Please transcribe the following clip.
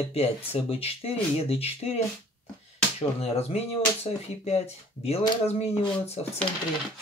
5, cb4, ed4. Черные размениваются, fe5, белые размениваются в центре.